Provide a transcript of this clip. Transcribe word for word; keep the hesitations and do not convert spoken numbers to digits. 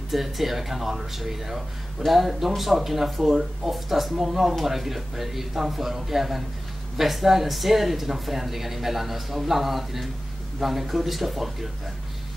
Tv-kanaler och så vidare. Och, och där, de sakerna får oftast många av våra grupper utanför och även västvärlden ser inte de förändringarna i Mellanöstern och bland annat i den, bland den kurdiska folkgruppen.